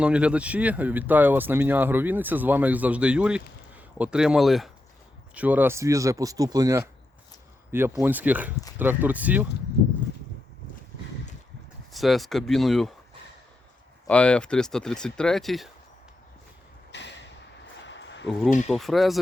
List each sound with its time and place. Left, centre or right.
0.0 s speech: centre
11.9 s speech: centre
14.1 s speech: centre
16.9 s a sound: left
18.3 s speech: centre